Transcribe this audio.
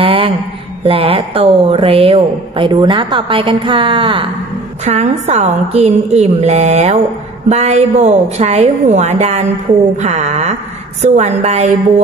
งและโตเร็วไปดูหน้าต่อไปกันค่ะ ทั้งสองกินอิ่มแล้วใบโบกใช้หัวดันภูผาส่วนใบบัว